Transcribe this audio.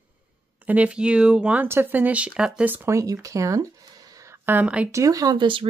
And if you want to finish at this point, you can. I do have this